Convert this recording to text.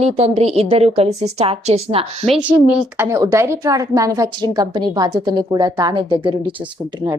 తండ్రి ఇద్దరు కలిసి స్టార్ట్ చేసిన మిల్చి మిల్క్ అనే dairy product manufacturing company బాధ్యతలు కూడా తానే దగ్గరుండి చూసుకుంటున్నాడు.